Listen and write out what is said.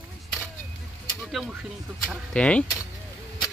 Não tem um mochilinho que eu Tem?